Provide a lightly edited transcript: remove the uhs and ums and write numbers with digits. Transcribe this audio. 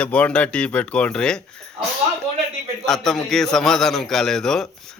Bonda tea పెట్టుకోండి. అత్తమ్మకి సమాధానం కాలేదు.